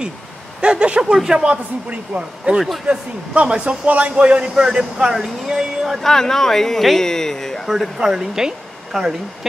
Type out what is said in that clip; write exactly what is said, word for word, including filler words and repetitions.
De- deixa eu curtir a moto assim por enquanto. Deixa eu curtir assim. Não, mas se eu for lá em Goiânia e perder pro Carlinhos, aí... Ah, não, aí... Quem? Perder pro Carlinhos. Quem? Carlinhos. Quem?